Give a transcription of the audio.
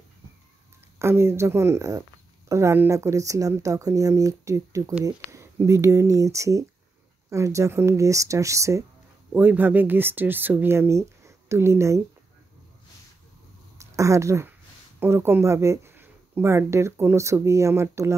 আমি যখন রান্না করেছিলাম তখনই আমি একটু একটু করে ভিডিও নিয়েছি। আর যখন গেস্ট আসছে ওইভাবে গেস্টের ছবি আমি তুলি নাই, আর ওরকমভাবে বার্থডের কোনো ছবি আমার তোলা।